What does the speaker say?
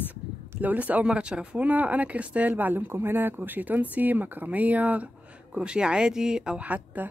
لو لسه أول مرة تشرفونا، أنا كريستال بعلمكم هنا كروشيه تونسي، مكرميه، كروشيه عادي، أو حتى.